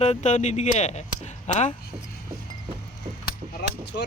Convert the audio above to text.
ಅಂತ ನಿನಗೆ? ಆ?